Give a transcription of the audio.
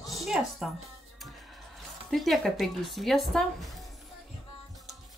Sviestą. Tai tiek apie ghee sviestą.